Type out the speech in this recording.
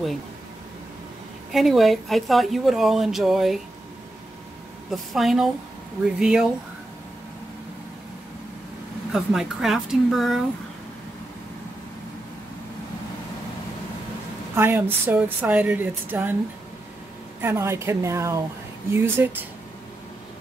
Anyway, I thought you would all enjoy the final reveal of my crafting burrow. I am so excited it's done and I can now use it.